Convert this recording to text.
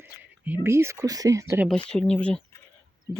Гібіскуси. Треба сьогодні вже.